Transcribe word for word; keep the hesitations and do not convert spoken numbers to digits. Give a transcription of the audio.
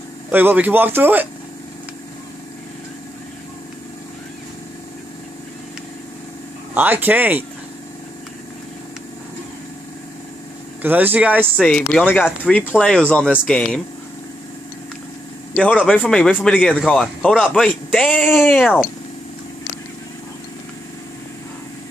Wait, what? We can walk through it? I can't. Because as you guys see, we only got three players on this game. Yeah, hold up, wait for me, wait for me to get in the car. Hold up, wait, damn!